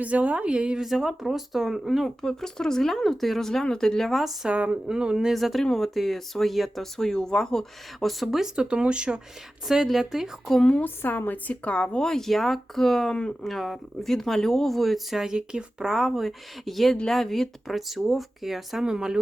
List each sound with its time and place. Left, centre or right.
0.0 s a woman's voice: right
0.8 s speech: centre
2.0 s speech: centre
4.4 s a woman's voice: right
4.9 s speech: centre
8.5 s a woman's voice: centre
9.6 s speech: centre
10.8 s a woman's voice: left
11.6 s speech: left
13.5 s speech: centre
15.2 s speech: centre
15.9 s speech: centre